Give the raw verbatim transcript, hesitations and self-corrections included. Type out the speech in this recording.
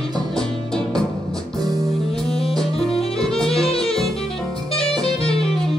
(no speech)